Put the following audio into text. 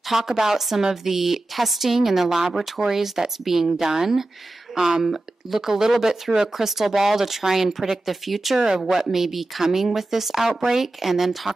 Talk about some of the testing in the laboratories that's being done, look a little bit through a crystal ball to try and predict the future of what may be coming with this outbreak, and then talk